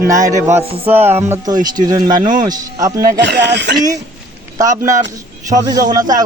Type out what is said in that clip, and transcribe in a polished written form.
না রে বাচ্চা, আমরা তো স্টুডেন্ট মানুষ, আপনার কাছে আছি, তা আপনার সবই যখন আছে।